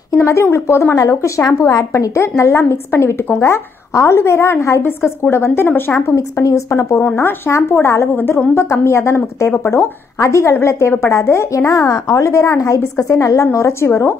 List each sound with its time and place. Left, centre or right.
0.2 s a woman's voice: left
0.9 s a woman's voice: left
6.1 s a woman's voice: left
8.1 s a woman's voice: left
8.5 s a woman's voice: left